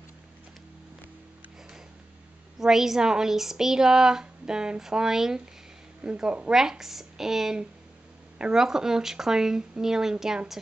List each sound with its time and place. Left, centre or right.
2.6 s a woman's voice: centre